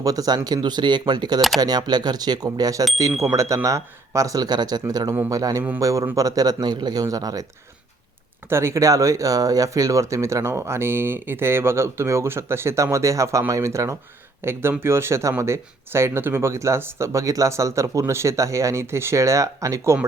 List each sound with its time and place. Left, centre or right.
0.0 s speech: right
0.4 s speech: right
1.4 s speech: centre
1.6 s speech: right
3.2 s speech: right
4.4 s speech: right
8.4 s speech: right
14.4 s speech: right